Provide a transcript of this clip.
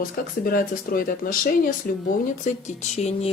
Как собирается строить отношения с любовницей в течение